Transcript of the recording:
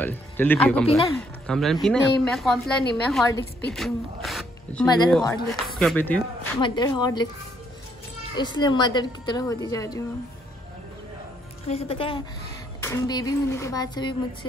जल्दी पियो। आपको पीना है? कॉम्प्लान पीना है? नहीं, मैं कॉम्प्लान नहीं, मैं हॉर्लिक्स पीती हूँ। Mother Horlicks. क्या पीती हो? मदर हॉर्लिक्स, इसलिए मदर की तरह होती जा रही हूँ। वैसे पता है, बेबी होने के बाद सभी मुझसे।